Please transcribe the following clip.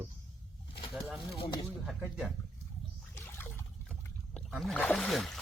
তাহলে আপনি ওই হাঁকাই দেন, আপনি হাঁকাই দেন।